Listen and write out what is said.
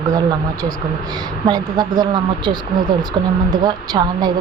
తగ్గుదల నమోదు చేసుకుంది. మరి ఎంత తగ్గుదల నమోదు చేసుకుందో తెలుసుకునే ముందుగా ఛానల్ అయితే.